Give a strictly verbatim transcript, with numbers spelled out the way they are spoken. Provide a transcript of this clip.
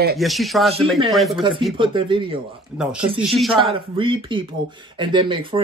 Yeah, she tries to make She mad friends with the people. because he put that video up. Cause see, No, she she tried. she tried to read people and then make friends.